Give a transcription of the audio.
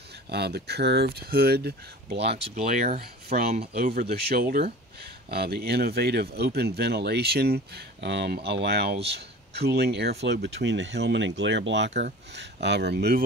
The curved hood blocks glare from over the shoulder. The innovative open ventilation allows cooling airflow between the helmet and glare blocker. Removable